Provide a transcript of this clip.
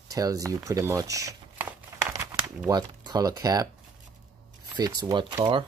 Tells you pretty much what color cap fits what car.